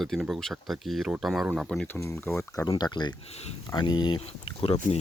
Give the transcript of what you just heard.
पद्धतीने बघू शकता की रोटा मारून आपण इथून गवत काढून टाकलं आहे आणि खुरपणी.